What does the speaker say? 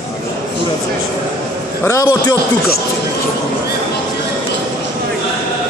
Работи од тука.